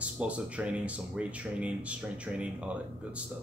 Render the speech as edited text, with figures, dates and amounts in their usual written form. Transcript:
Explosive training, some weight training, strength training, all that good stuff.